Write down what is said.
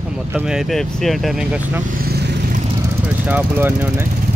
మొత్తం అయితే FCI turning వచ్చినాం. షాపులు అన్నీ ఉన్నాయి.